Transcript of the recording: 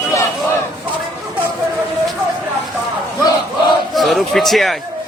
স্বরূপ, পিছিয়ে আয়।